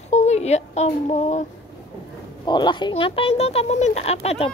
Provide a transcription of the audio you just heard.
Kuwi ya Allah. Olah, ngapain tuh kamu minta apa coba?